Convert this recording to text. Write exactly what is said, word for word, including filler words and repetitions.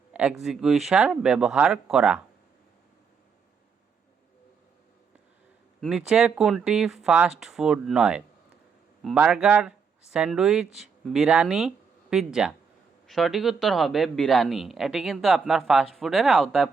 Extinguisher ব্যবহার করা। নিচের কোনটি ফাস্ট ফুড নয়? Burger, sandwich, biryani, pizza. সঠিক উত্তর হবে বিরিয়ানি। এটি কিন্তু আপনার ফাস্ট ফুডের আওতায়।